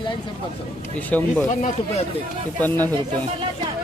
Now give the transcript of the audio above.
ते 100. 50 रुपये. ते 50 रुपये.